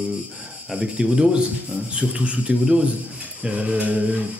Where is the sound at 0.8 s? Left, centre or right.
Right.